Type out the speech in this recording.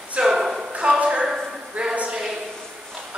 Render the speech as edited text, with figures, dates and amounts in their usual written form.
So culture, real estate,